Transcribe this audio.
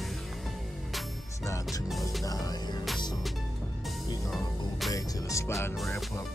It's not too much down here, so we're gonna go back to the spot and wrap up.